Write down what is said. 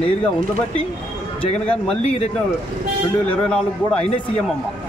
నేరుగా ఉందబట్టి జగన్ గారిని మళ్ళీ 2024 కూడా ఆయనే సీఎం అమ్మ.